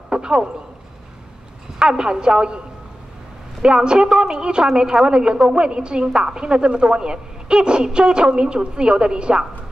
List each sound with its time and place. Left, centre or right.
0.1 s a sound: right
1.8 s a woman's voice: right
3.6 s a woman's voice: right